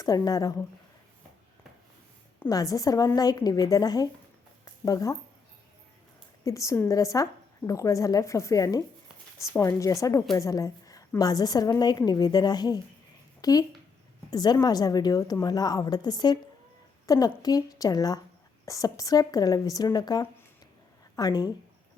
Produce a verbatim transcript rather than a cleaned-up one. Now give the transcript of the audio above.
करणार आहोत. माझं सर्वांना एक निवेदन आहे. बघा किती सुंदर असा ढोकळा झाला आहे, फ्लफी आणि स्पॉन्जी असा ढोकळा झाला आहे. माझं सर्वांना एक निवेदन आहे की जर माझा व्हिडिओ तुम्हाला आवडत असेल तर नक्की चॅनलला सबस्क्राईब करायला विसरू नका आणि.